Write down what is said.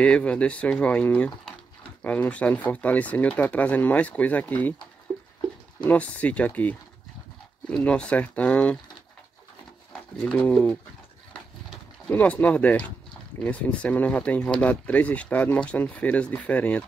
Deixe seu joinha para não estar nos fortalecendo. Eu tá trazendo mais coisa aqui no nosso sítio aqui, no nosso sertão e do nosso Nordeste. Nesse fim de semana eu já tenho rodado 3 estados mostrando feiras diferentes.